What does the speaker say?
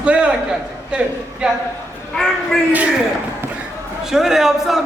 Zıplayarak gelecek. Evet, gel. Şöyle yapsam.